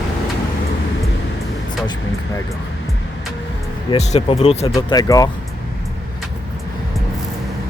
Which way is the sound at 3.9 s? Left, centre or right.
Left.